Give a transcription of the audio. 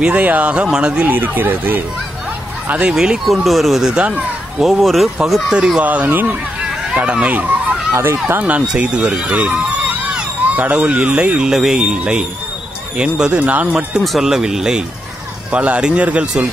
விதையாக மனதில் இருக்கிறது. அதை வெளிக்கொண்டு வருவதுதான் ஒவ்வொரு பகுத்தறிவாளனின் கடமை. அதைத்தான் நான் செய்து வருகிறேன். கடவுள் இல்லை, இல்லவே இல்லை என்பது நான் மட்டும் சொல்லவில்லை, பல அறிஞர்கள்.